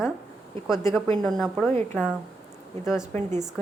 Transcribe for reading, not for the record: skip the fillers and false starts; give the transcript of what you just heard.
ఈ కొద్దిగా పిండి ఉన్నప్పుడు ఇట్లా ఈ దోశ పిండి తీసుకుని.